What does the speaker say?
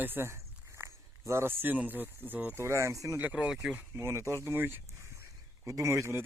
Зараз сіном заготовляємо сіно для кроликів, бо вони теж думають вони.